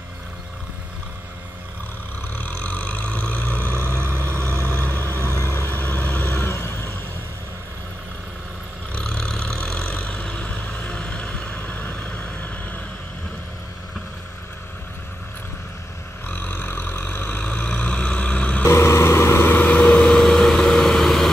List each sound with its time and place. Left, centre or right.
2.2 s vehicle: left
3.9 s vehicle: right
4.7 s vehicle: left
5.7 s vehicle: left
9.0 s vehicle: centre; by 12.8 s left
16.3 s vehicle: left
17.4 s vehicle: centre
18.7 s vehicle: left; by 21.3 s centre